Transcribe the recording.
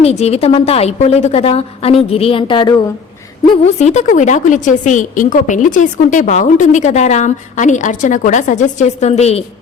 నీ జీవితమంతా అయిపోలేదు కదా అని గిరి అంటాడు. నువ్వు సీతకు విడాకులిచ్చేసి ఇంకో పెళ్లి చేసుకుంటే బాగుంటుంది కదా రామ్ అని అర్చన కూడా సజెస్ట్ చేస్తుంది.